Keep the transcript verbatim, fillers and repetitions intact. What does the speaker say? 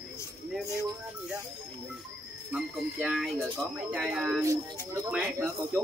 Mâm cơm chay rồi có mấy chai nước mát nữa cô chú.